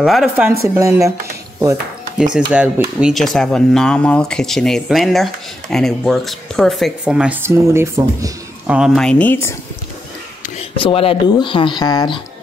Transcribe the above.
A lot of fancy blender, but this is that we just have a normal KitchenAid blender, and it works perfect for my smoothie, for all my needs. So what I do, I had